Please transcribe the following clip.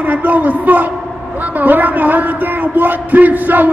I know it's fuck, but I'ma hold it down, what? Keep showing.